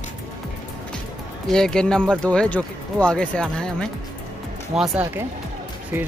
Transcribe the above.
ये gate number 2 है, जो कि वो आगे से आना है हमें, वहाँ से आके फिर।